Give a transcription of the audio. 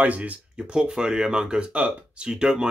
Rises, your portfolio amount goes up, so you don't mind.